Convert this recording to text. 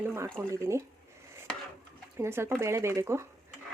ಮಾಡ್ಕೊಂಡಿದ್ದೀನಿ. ಇನ್ನೊಂದು ಸ್ವಲ್ಪ ಬೇಳೆ ಬೇಯಬೇಕು.